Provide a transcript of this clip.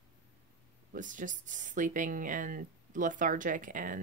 Was just sleeping and lethargic and